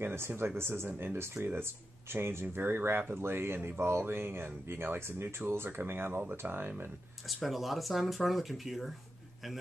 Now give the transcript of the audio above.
And it seems like this is an industry that's changing very rapidly and evolving, and like I said, new tools are coming out all the time. And I spend a lot of time in front of the computer, and